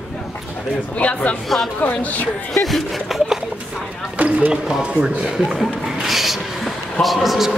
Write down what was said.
We got some popcorn shrimp. Big popcorn shrimp. Jesus.